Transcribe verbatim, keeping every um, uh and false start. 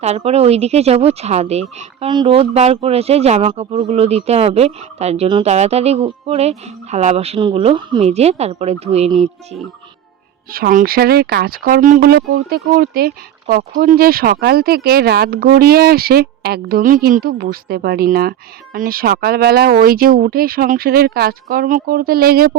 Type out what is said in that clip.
তারপরে ওইদিকে যাব ছাদে, কারণ রোদ বার করেছে, জামা কাপড়গুলো দিতে হবে, তার জন্য তাড়াতাড়ি করে থালা বাসনগুলো মেজে তারপরে ধুয়ে নিচ্ছি। সংসারের কাজকর্মগুলো করতে করতে কখন যে সকাল থেকে রাত গড়িয়ে আসে একদমই কিন্তু বুঝতে পারি না। মানে সকালবেলা ওই যে উঠে সংসারের কাজকর্ম করতে লেগে।